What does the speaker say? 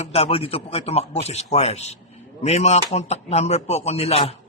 OFW, dito po kayo tumakbo sa Squires. May mga contact number po ako nila.